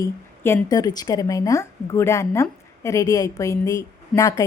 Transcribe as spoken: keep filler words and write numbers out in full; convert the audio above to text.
ఎంతో రుచికరమైన గూడ అన్నం రెడీ అయిపోయింది. నాకైతే.